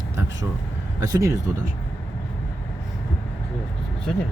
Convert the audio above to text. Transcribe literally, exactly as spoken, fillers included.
Так що. А сьогодні Різдво, да? Сьогодні?